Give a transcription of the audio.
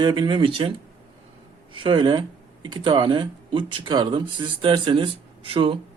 Yapabilmem için şöyle iki tane uç çıkardım. Siz isterseniz şu.